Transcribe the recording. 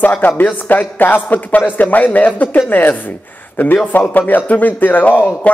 A cabeça, cai caspa que parece que é mais neve do que neve. Entendeu? Eu falo para minha turma inteira, ó,